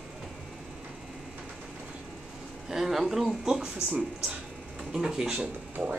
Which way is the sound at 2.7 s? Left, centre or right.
Centre.